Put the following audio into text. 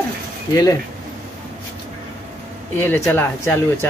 ये ले, ये ले, चला, चालू है।